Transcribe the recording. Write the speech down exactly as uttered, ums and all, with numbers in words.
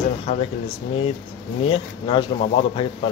نحرك السميد منيح، نعجنه مع بعضه بهي الطريقة.